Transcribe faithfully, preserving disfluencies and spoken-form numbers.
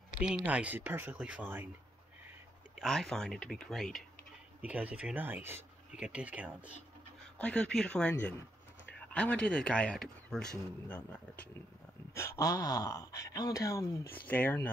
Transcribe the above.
Being nice is perfectly fine. I find it to be great, because if you're nice, you get discounts. Like this beautiful engine. I went to this guy at Merchant, not Merchant, ah, Allentown Fair.